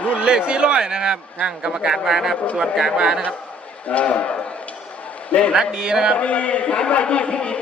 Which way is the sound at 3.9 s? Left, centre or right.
Left.